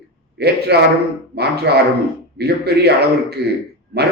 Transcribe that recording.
வேற்றாரும் மாற்றாரும் மிகப்பெரிய அளவிற்கு.